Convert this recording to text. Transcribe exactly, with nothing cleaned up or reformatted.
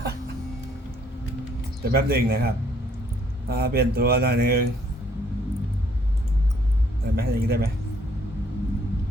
แต่แป๊บหนึ่งนะครับ อ่าเปลี่ยนตัวหน่อยนึง ได้ไหมอย่างนี้ได้ไหม